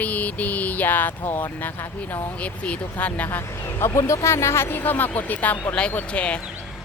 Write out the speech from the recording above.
รีดียาธรนะคะ พี่น้อง FC ทุกท่านนะคะ ขอบคุณทุกท่านนะคะ ที่เข้ามากดติดตามกดไลค์กดแชร์